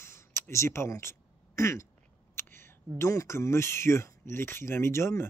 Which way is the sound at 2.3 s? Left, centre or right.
Left.